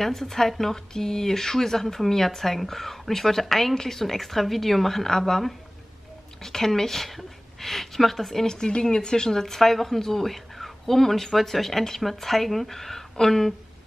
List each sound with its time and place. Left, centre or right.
0.0 s speech: centre
8.5 s speech: left
9.4 s speech: centre